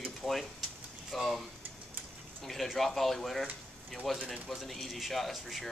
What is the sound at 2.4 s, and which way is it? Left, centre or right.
Speech, centre.